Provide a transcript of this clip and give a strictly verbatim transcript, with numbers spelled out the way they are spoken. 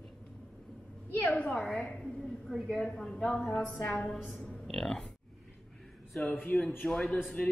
Yeah, it was alright. It was pretty good. Found the dollhouse, saddles. Yeah. So if you enjoyed this video,